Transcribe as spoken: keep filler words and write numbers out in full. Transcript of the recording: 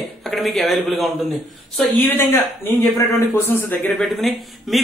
అక్కడ మీకు అవైలబుల్ గా ఉంటుంది. సో ఈ విధంగా నేను చెప్పినటువంటి క్వశ్చన్స్ దగ్గర పెట్టుకుని మీకు.